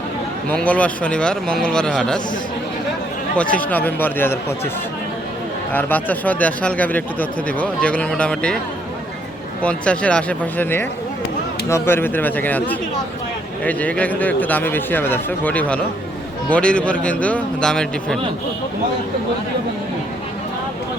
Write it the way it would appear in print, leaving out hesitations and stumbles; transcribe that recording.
মঙ্গলবার, শনিবার, মঙ্গলবারের হাট আজ 25 নভেম্বর 2025। আর বাচ্চা সহ দেশাল গাভীর একটু তথ্য দিব, যেগুলো মোটামুটি 50-এর আশেপাশে নিয়ে 90-এর ভিতরে বেচা কিনা আছে। এই যে এগুলো কিন্তু একটু দামে বেশি হবে দর্শক, বডি ভালো, বডির উপর কিন্তু দামের ডিপেন্ড।